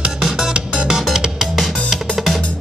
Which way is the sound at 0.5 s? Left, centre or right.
Right.